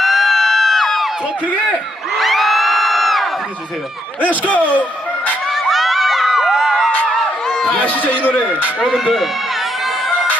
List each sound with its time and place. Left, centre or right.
0.0 s crowd: centre
2.1 s crowd: centre
4.3 s a man's voice: left
5.5 s crowd: centre
7.4 s a sound: centre
7.9 s a sound: left